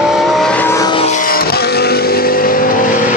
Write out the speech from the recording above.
(no speech)